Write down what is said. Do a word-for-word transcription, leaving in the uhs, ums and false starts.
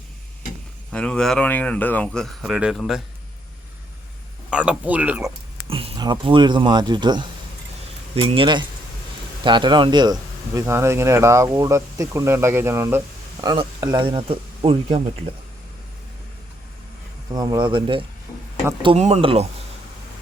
അതിന് വേറെ പണികളുണ്ട്. നമുക്ക് റേഡിയേറ്ററിന്റെ അടപ്പൂരെടുക്കണം. അടപ്പൂരെടുത്ത് മാറ്റിയിട്ട് ഇതിങ്ങനെ ടാറ്റയുടെ വണ്ടിയത്. അപ്പോൾ ഈ സാധനം ഇങ്ങനെ എടാകൂടത്തിൽ കൊണ്ട് ഉണ്ടാക്കി വെച്ചിട്ടുണ്ട് ആണ്, അല്ലാതെ ഇതിനകത്ത് ഒഴിക്കാൻ പറ്റില്ല. അപ്പോൾ നമ്മളതിന്റെ ആ തുമ്പുണ്ടല്ലോ.